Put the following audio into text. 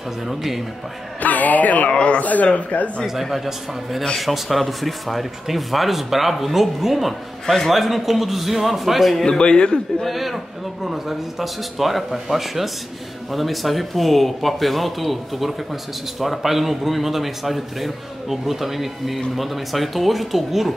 Fazendo game, pai. Nossa, agora vai ficar assim. Mas vai invadir as favelas e achar os caras do Free Fire. Tem vários brabo. Nobru, mano. Faz live num cômodozinho lá, não faz? No banheiro. No banheiro. No banheiro. É Nobru, nós vai visitar a sua história, pai. Qual a chance? Manda mensagem pro Apelão, o Toguro quer conhecer sua história. Pai do Nobru me manda mensagem, treino. Nobru também me manda mensagem. Então hoje o Toguro